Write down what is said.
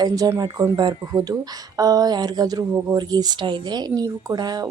Enjoy ಮಾಡ್ಕೊಂಡು ಬರಬಹುದು. ಯಾರಿಗಾದ್ರೂ ಹೋಗೋರಿಗೆ ಇಷ್ಟ ಇದ್ದರೆ ನೀವು ಕೂಡ.